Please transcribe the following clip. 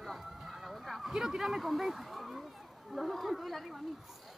Quiero tirarme con Benja. Los dos juntos, él arriba a mí.